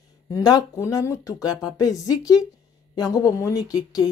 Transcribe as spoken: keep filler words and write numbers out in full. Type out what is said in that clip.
Ndako na motuka ya papa eziki yango, bomoni keke.